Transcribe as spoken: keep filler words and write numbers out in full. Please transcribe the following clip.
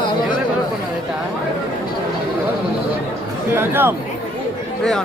எவ்வளோ பண்ண ரேட்டா?